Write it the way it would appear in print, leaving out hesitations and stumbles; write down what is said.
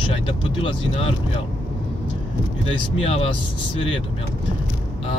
I da podilazi narodu, jel? I da ismijava sve redom, jel?